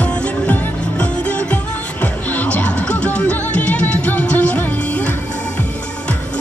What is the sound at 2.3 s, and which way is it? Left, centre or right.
Music, centre.